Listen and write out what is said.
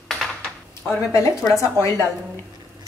और मैं पहले थोड़ा सा ऑयल डाल दूंगी।